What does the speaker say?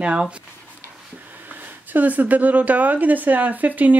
Now. So this is the little dog. This 15-year.